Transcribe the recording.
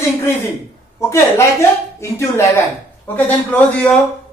Increasing. Okay, like a into 11. Okay, then close here.